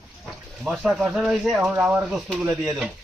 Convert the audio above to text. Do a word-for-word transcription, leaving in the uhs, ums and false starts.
মশলা কষানো হয়েছে, এখন আবার গোস্তগুলো দিয়ে দেবো।